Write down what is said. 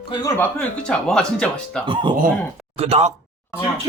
그냥 이걸 맛표현이 끝이야. 와, 진짜 맛있다. 끄덕.